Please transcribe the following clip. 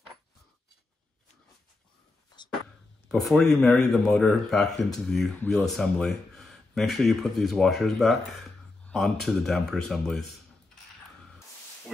Before you marry the motor back into the wheel assembly, make sure you put these washers back onto the damper assemblies.